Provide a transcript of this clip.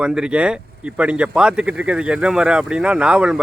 வந்திருக்கேன். இப்போ நீங்கள் பார்த்துக்கிட்டு இருக்கிறது என்ன மரம் அப்படின்னா நாவல்.